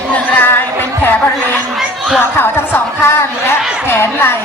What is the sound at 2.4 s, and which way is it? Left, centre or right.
A woman's voice, left.